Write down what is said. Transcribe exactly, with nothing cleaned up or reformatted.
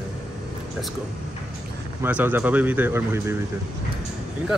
Let's go. हमारे साथ हुज़ैफा भाई भी थे और मुहिब भाई भी थे। इनका।